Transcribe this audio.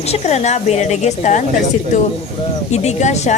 ಶಿಕ್ಷಕರನ್ನ ಬೇರೆಡೆಗೆ ಸ್ಥಳಾಂತರಿಸಿತ್ತು. ಇದೀಗ.